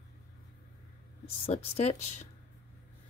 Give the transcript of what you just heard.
Slip stitch.